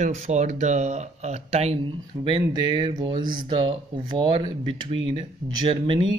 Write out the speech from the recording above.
For the time when there was the war between Germany